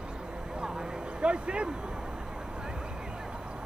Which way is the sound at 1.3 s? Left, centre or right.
Right.